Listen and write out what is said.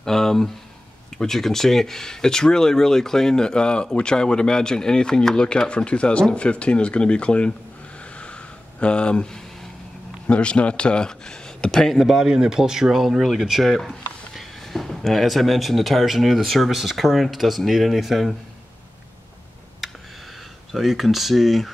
Which you can see, it's really, really clean, which I would imagine anything you look at from 2015 is going to be clean. There's not, the paint and the body and the upholstery are all in really good shape. As I mentioned, the tires are new, the service is current, doesn't need anything. So you can see.